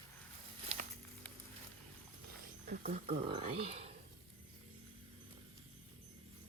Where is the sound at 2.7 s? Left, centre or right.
Right.